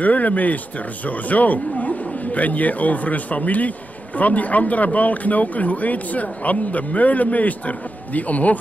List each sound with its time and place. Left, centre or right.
0.0 s speech: left